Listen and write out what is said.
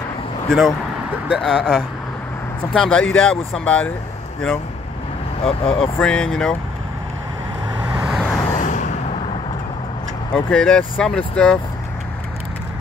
You know, sometimes I eat out with somebody, you know, a friend, you know. Okay, that's some of the stuff.